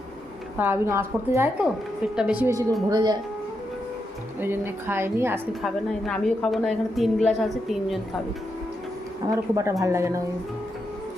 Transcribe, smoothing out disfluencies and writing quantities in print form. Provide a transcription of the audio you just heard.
তারাবি নামাজ পড়তে যায় তো পেটটা বেশি বেশি করে ভরে যায়, ওই জন্যে খায়নি, আজকে খাবে না। আমিও খাবো না। এখানে 3 গ্লাস আছে, তিনজন খাবে। আমারও খুব একটা ভালো লাগে না ওই।